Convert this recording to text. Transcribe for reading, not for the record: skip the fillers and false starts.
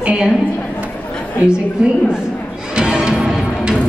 And music, please.